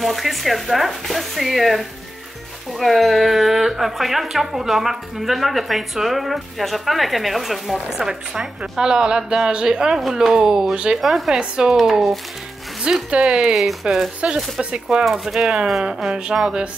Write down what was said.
Montrer ce qu'il y a dedans. Ça, c'est pour un programme qu'ils ont pour leur marque, une nouvelle marque de peinture, là. Je vais prendre la caméra, je vais vous montrer, ça va être plus simple. Alors là-dedans, j'ai un rouleau, j'ai un pinceau, du tape. Ça, je sais pas c'est quoi, on dirait un genre de